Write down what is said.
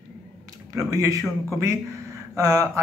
प्रभु यीशु उनको भी।